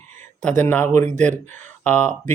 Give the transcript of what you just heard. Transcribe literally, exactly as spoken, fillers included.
তাদের নাগরিকদের।